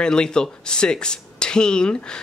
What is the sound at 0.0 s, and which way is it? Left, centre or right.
A man's voice, centre.